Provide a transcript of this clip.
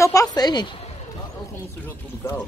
Eu passei, gente. Olha como sujou tudo o carro.